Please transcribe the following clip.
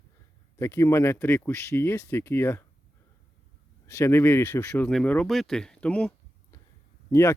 Такі в мене три кущі є, які я ще не вирішив, що з ними робити. Тому ніяк.